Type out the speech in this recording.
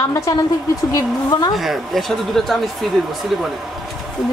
আমরা চ্যানেল থেকে কিছু গিফট দিব না? হ্যাঁ, এর সাথে দুটো চামিচ ফ্রি দিয়ে দেবো সিলিকনের।